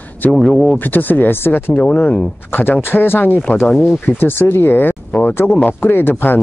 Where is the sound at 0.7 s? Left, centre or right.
Left.